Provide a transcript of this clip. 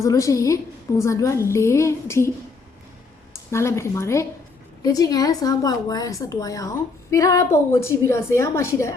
ဆိုလို့ရှိရင်ပုံစံအတွက်၄အထိနားလည်မယ်ထင်ပါတယ်။လေ့ကျင့်ခန်း7.1ဆက်သွားရအောင်။ပေးထားတဲ့ပုံကိုကြည့်ပြီးတော့ဇယားမှာရှိတဲ့